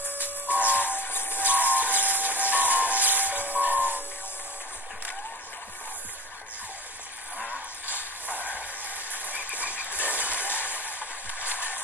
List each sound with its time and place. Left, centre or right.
0.2 s music: left
1.6 s music: right
3.6 s a sound: right
8.3 s a sound: right
9.8 s vehicle: right
10.4 s train: left
10.9 s vehicle: right